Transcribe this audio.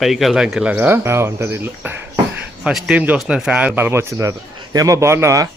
పైకి వెళ్ళడానికి ఇలాగా ఉంటుంది ఇల్లు. ఫస్ట్ టైం చూస్తున్నాను ఫ్యాన్ బలం వచ్చింది. ఏమో బాగున్నావా?